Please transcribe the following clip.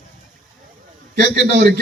கேட்கின்ற ஒரு.